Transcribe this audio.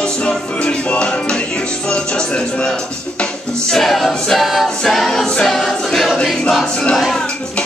Store food and water, they're useful just as well. Cells, cells, cells, cells, the building blocks of life.